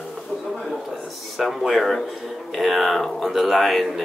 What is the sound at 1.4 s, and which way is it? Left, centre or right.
Speech, centre.